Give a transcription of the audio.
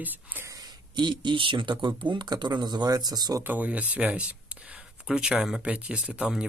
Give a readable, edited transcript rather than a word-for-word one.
И ищем такой пункт, который называется сотовая связь. Включаем опять, если там не